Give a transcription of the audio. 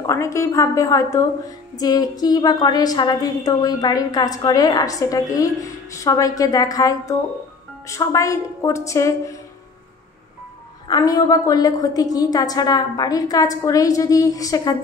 অনেকেই ভাববে হয়তো যে কী বা করে সারাদিন, তো ওই বাড়ির কাজ করে আর সেটাকেই সবাইকে দেখায়। তো সবাই করছে, আমিও বা করলে ক্ষতি কী? তাছাড়া বাড়ির কাজ করেই যদি সেখান